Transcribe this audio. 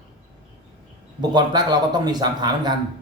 อุปกรณ์ปลั๊กเราก็ต้องมีสามขาเหมือนกัน